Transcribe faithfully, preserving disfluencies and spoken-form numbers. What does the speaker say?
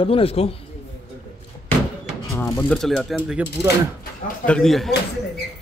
कर दूँ ना इसको? हाँ, बंदर चले जाते हैं। देखिए पूरा ढक दिया है।